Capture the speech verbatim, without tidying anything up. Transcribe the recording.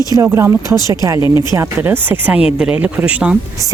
Kilogramlık toz şekerlerinin fiyatları seksen yedi lira elli kuruştan.